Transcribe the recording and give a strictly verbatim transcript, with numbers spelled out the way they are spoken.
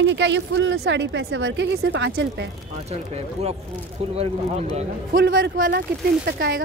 क्या ये फुल साड़ी पे ऐसे वर्क है कि सिर्फ आंचल पे है? आंचल पे पूरा फुल वर्क भी मिल जाएगा। फुल वर्क वाला कितने तक आएगा?